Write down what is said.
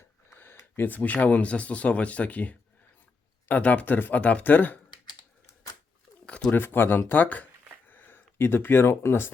Więc musiałem zastosować taki adapter w adapter, który wkładam tak i dopiero.